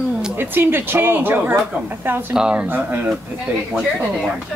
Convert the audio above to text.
It seemed to change over 1,000 years. I'm gonna page 161.